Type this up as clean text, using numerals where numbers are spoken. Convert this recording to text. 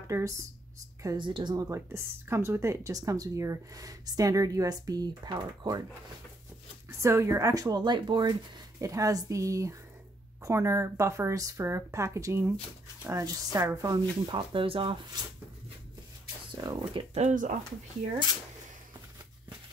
Because it doesn't look like this comes with it. It just comes with your standard USB power cord. So your actual light board, it has the corner buffers for packaging, just styrofoam. You can pop those off. So we'll get those off of here.